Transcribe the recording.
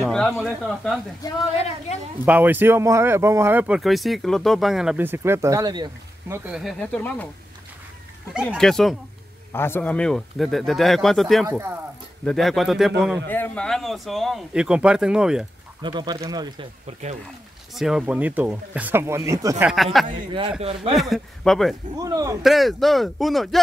No. Molesta bastante. Ya va a ver aquel. Va, hoy sí vamos a ver, porque hoy sí los dos van en la bicicleta. Dale, viejo. No te dejes. ¿Es tu hermano? ¿Tu primo? ¿Qué son? Ah, son amigos. ¿Desde hace cuánto tiempo? ¿Desde hace cuánto tiempo son? Hermanos son. ¿Y comparten novia? No comparten novia usted. ¿Por qué, güey? Sí, es bonito, es bonito. Va pues. 1, 3, 2, 1, ya.